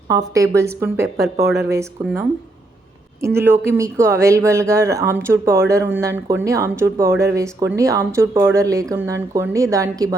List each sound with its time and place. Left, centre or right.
0.1 s speech: centre
1.4 s speech: right
1.6 s speech: centre